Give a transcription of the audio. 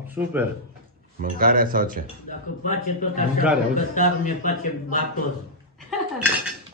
Super. Mâncarea sau ce? Dacă face tot așa, Mâncarea, uite. Bucătarul ne face batoz.